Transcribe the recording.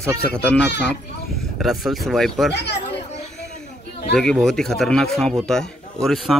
सबसे खतरनाक सांप रसल्स वाइपर, जो कि बहुत ही खतरनाक सांप होता है। और इस सांप।